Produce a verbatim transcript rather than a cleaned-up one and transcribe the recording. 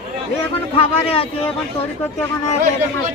এই এখন খাবারে আছে, এখন তৈরি করতে এখন এক এক মাস।